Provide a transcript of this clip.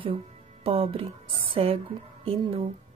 Pobre, cego e nu.